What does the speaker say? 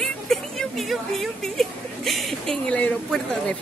Yupi, yupi, yupi. En el aeropuerto de